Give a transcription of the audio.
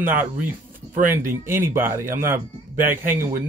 Not refriending anybody. I'm not back hanging with